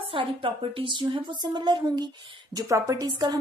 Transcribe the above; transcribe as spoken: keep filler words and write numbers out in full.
सारी प्रॉपर्टीज जो है वो सिमिलर होंगी। जो प्रॉपर्टीज कल हम।